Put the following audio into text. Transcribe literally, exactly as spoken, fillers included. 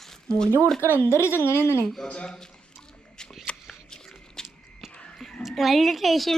മുളിഞ്ഞു കൊടുക്കണം. എന്തൊരു ഇത് ഇങ്ങനെ തന്നെ. നല്ല ടേസ്റ്റ്.